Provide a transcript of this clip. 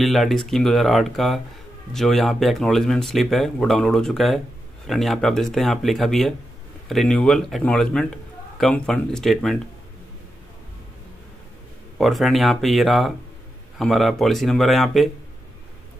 लाडली scheme 2008 का जो यहाँ पे एक्नॉलेजमेंट स्लिप है वो डाउनलोड हो चुका है। फ्रेंड यहाँ पे आप देख सकते हैं, यहाँ पे लिखा भी है renewal acknowledgement cum fund statement. और फ्रेंड यहाँ पे ये रहा हमारा पॉलिसी नंबर है यहाँ पे।